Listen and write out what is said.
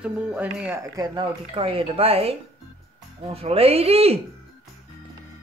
De boel en ja, ik heb nou die kan je erbij. Onze lady.